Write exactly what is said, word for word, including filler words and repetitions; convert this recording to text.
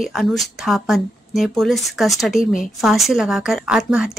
अनुज थापन ने police custody में फांसी लगाकर आत्महत्या।